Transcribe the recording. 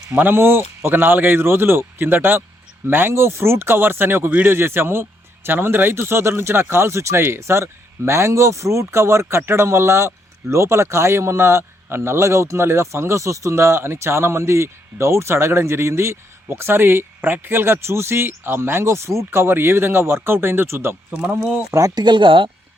మనము ఒక 4-5 రోజులు కిందట mango fruit covers అని ఒక వీడియో చేశాము. చాలా మంది రైతు సోదరుల నుంచి నాకు కాల్స్ వచ్చినాయి, sir mango fruit cover కట్టడం వల్ల లోపల కాయ ఏమన్నా నల్లగా అవుతుందా లేదా ఫంగస్ వస్తుందా అని చాలామంది డౌట్స్ అడగడం జరిగింది. ఒకసారి ప్రాక్టికల్గా చూసి ఆ mango fruit cover ఏ విధంగా వర్కౌట్ అయిందో చూద్దాం. సో మనము ప్రాక్టికల్గా